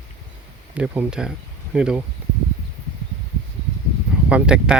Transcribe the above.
เดี๋ยวผมจะให้ดู ความแตกต่าง